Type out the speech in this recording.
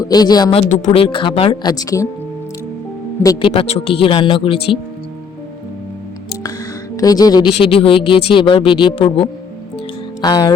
এই যে আমার দুপুরের খাবার আজকে দেখতে পাচ্ছ কি কি রান্না করেছি। তো এই যে রেডি সেডি হয়ে গিয়েছি, এবার বেরিয়ে পড়বো। আর